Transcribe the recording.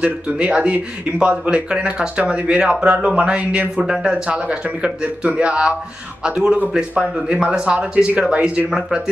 దొరుకుతుంది. అది ఇంపాసిబుల్, ఎక్కడైనా కష్టం. అది వేరే అబ్రాడ్లో మన ఇండియన్ ఫుడ్ అంటే అది చాలా కష్టం, ఇక్కడ దొరుకుతుంది. అది కూడా ఒక ప్లస్ పాయింట్ ఉంది. మళ్ళీ సార్ వచ్చేసి ఇక్కడ వైస్ డీన్, మనకు ప్రతి